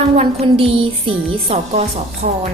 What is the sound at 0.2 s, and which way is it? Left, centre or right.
Speech, right.